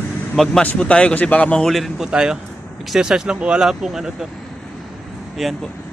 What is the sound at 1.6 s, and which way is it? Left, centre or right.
Speech, centre.